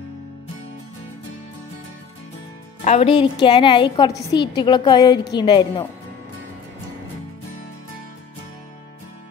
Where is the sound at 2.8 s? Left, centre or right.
Left.